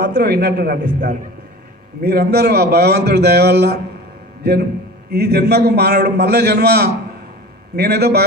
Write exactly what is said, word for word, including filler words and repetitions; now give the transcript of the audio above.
మాత్రం విన్నట్టు నటిస్తారు. మీరందరూ ఆ భగవంతుడి దయ వల్ల జన్మ ఈ జన్మకు మానవుడు మళ్ళీ జన్మ నేనేదో భగ.